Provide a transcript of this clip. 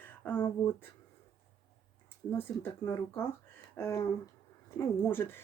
Вот. Носим так на руках. Ну, может,